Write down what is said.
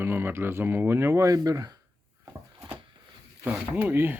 Номер для замовлення Viber. Так, ну і